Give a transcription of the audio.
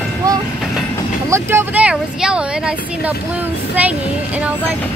Well, I looked over there, it was yellow, and I seen the blue thingy, and I was like,